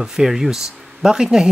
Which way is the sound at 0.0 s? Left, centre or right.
Centre.